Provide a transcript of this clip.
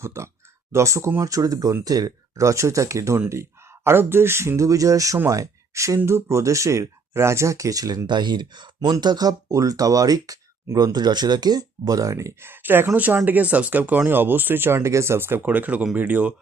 দশকুমার চরিত গ্রন্থের রচয়িতাকে দণ্ডী। আরবদের সিন্ধু বিজয়ের সময় সিন্ধু প্রদেশের রাজা কে ছিলেন? দাহির। মুন্তাখাব উল তাওয়ারিক গ্রন্থ রচয়িতাকে বদায়নী। এখনও চ্যানেলটিকে সাবস্ক্রাইব করেনি, অবশ্যই চ্যানেলটিকে সাবস্ক্রাইব করে রেখে এরকম ভিডিও।